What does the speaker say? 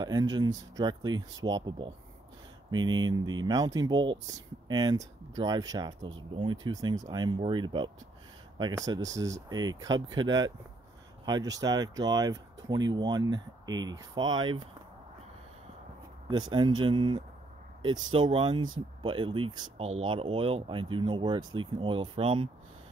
Engines directly swappable, meaning the mounting bolts and drive shaft. Those are the only two things I'm worried about. Like I said, this is a Cub Cadet hydrostatic drive 2185. This engine, it still runs, but it leaks a lot of oil. I do know where it's leaking oil from.